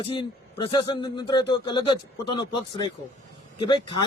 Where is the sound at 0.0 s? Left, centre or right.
Centre.